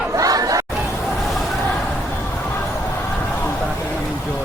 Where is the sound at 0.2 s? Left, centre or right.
Right.